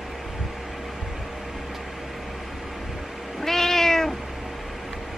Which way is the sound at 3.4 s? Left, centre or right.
Centre.